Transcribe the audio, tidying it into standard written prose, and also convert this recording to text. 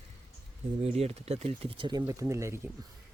ഇത് വീഡിയോ എടുത്തിട്ട് അതിൽ തിരിച്ചറിയാൻ പറ്റുന്നില്ലായിരിക്കും.